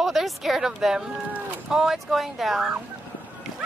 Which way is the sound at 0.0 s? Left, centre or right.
Centre.